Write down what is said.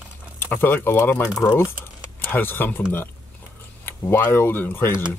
I feel like a lot of my growth has come from that. Wild and crazy.